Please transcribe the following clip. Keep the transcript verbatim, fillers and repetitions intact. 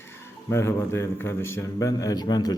Merhaba değerli kardeşlerim, ben Ercüment Hoca.